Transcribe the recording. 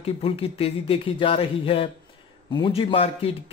फुल्की तेजी देखी जा रही है। मुंजी मार्केट।